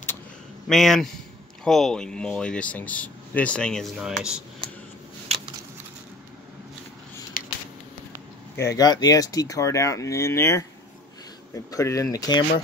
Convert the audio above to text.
Man, holy moly, this thing is nice. Okay, I got the SD card out and in there. And put it in the camera.